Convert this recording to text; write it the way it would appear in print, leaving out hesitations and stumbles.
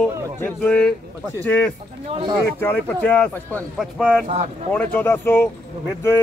25, 30, 40, 50, 55, 1,7500।